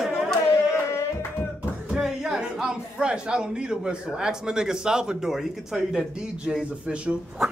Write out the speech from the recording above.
Yes, I'm fresh. I don't need a whistle. Ask my nigga Salvador. He could tell you that DJ's official.